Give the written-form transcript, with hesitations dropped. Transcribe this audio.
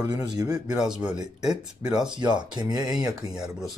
Gördüğünüz gibi biraz böyle et, biraz yağ. Kemiğe en yakın yer burası.